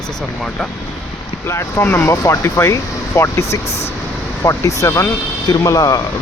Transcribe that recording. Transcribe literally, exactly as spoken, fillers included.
అనమాట. Platform number forty five, forty six, forty seven Tirumala.